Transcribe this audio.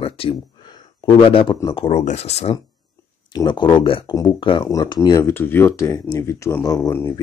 Taratibu. Kwa hiyo baada hapo tunakoroga sasa. Unakoroga. Kumbuka unatumia vitu vyote ni vitu ambavyo ni.